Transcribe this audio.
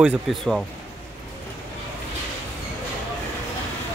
Coisa, pessoal.